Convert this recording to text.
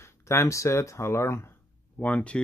Time set, alarm 1, 2.